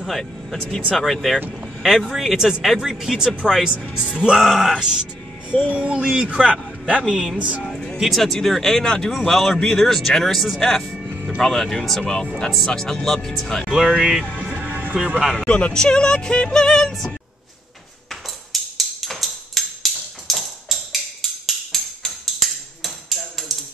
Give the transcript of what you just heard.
Hut. That's Pizza Hut right there. It says every pizza price slashed. Holy crap. That means Pizza Hut's either A, not doing well, or B, they're as generous as F. They're probably not doing so well. That sucks. I love Pizza Hut. Blurry, clear, but I don't know. Gonna chill at Caitlin's.